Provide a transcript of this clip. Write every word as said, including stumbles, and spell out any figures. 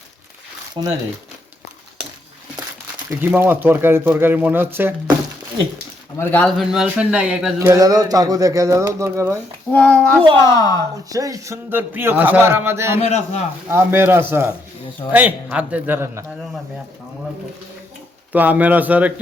কোনে রে? এ কি মামা, তরকারি তরকারি মনে হচ্ছে। আমার গার্লফ্রেন্ড মার্লফ্রেন্ড নাই একটা। কে যাও চাকু দেখে যাও দরকার হয়। সেই সুন্দর প্রিয় আচ্ছা। খাবার আমাদের। আমের আচার। এই হাত দিয়ে ধরেন না। তো আমের আচার।